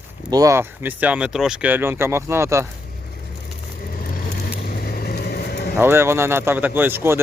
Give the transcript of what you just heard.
Була місцями трошки Альонка мохната. Але вона на такої шкоди.